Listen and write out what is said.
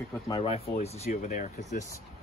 With my rifle, as you see over there, because this